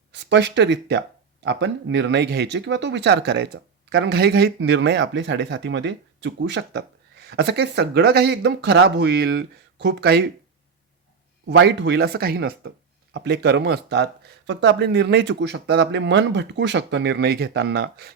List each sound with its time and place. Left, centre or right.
0.1 s speech: right
11.4 s speech: right